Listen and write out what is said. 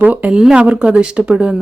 അപ്പോൾ എല്ലാവർക്കും അത് ഇഷ്ടപ്പെടുമെന്ന്.